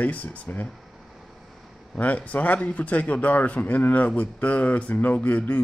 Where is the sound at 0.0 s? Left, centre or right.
Left.